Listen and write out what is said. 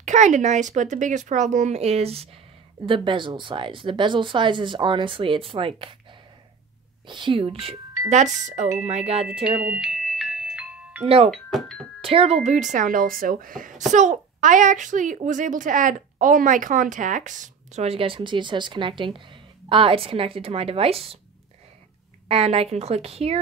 Kind of nice, but the biggest problem is the bezel size. The bezel size is honestly, it's like huge. That's, oh my god, the terrible, no, terrible boot sound also. So I actually was able to add all my contacts. So as you guys can see, it says connecting. It's connected to my device. And I can click here.